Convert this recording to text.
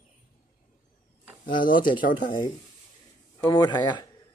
啊，多謝收睇，好唔好睇啊？